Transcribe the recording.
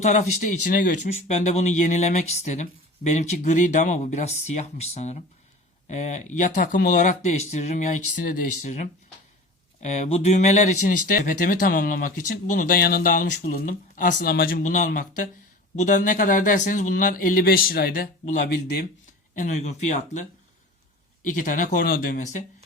Taraf işte içine göçmüş. Ben de bunu yenilemek istedim. Benimki griydi ama bu biraz siyahmış sanırım. Ya takım olarak değiştiririm ya ikisini de değiştiririm. Bu düğmeler için işte sepetimi tamamlamak için bunu da yanında almış bulundum. Asıl amacım bunu almaktı. Bu da ne kadar derseniz bunlar 55 liraydı bulabildiğim en uygun fiyatlı iki tane korna düğmesi.